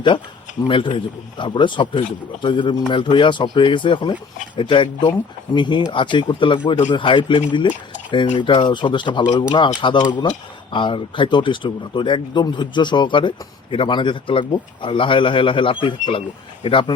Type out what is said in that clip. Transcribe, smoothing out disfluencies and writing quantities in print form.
এটা মেল্ট হয়ে যাবো, তারপরে সফট হয়ে যাবো। তো এই যে মেল্ট হইয়া সফট হয়ে গেছে, এখন এটা একদম মিহি আঁচেই করতে লাগবো। এটা হাই ফ্লেম দিলে এটা সন্দেশটা ভালো হইব না, আর সাদা হইব না, আর খাইতেও টেস্ট হইব না। তো এটা একদম ধৈর্য সহকারে এটা বানাতে থাকতে লাগবো, আর লাহে লাহে লাহে লাড়তেই থাকতে লাগবো। এটা আপনার।